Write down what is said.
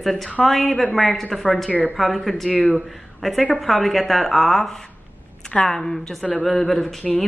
It's a tiny bit marked at the front here. Probably could do, I'd say I could probably get that off. Just a little bit of a clean.